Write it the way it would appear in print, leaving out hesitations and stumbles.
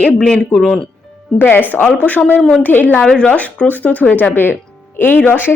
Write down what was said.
Blend করুন। ব্যাস, অল্প সময়ের মধ্যেই লাউয়ের রস প্রস্তুত হয়ে যাবে। এই রসের